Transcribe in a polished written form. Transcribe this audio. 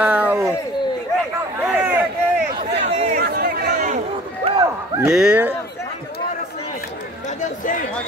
E...